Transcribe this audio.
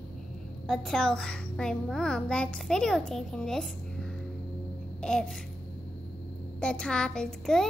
I'll tell my mom that's videotaping this if the top is good.